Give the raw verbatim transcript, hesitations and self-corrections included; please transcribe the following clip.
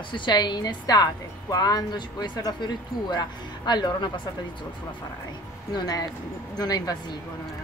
Se c'è in estate, quando ci può essere la fioritura, allora una passata di zolfo la farei. Non è, non è invasivo, non è.